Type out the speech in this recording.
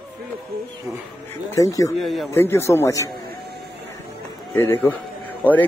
Thank you. Thank you so much. ये देखो, और एक।